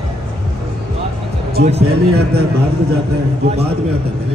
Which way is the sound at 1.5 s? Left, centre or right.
Right.